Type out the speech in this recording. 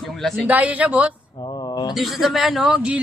Yung lasing. Dayo siya, boss. Oo. Doon siya sa may ano, gilid.